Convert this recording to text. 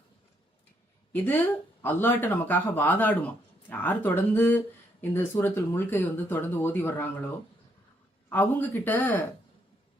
இது அல்லாஹ்ட்ட நமக்காக வாதாடுமா. யார் தொடர்ந்து இந்த சூரத்துல் முல்கை வந்து தொடர்ந்து ஓதி வர்றாங்களோ அவங்க கிட்ட.